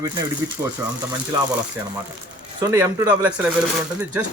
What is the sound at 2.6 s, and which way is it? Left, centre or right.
Speech, centre.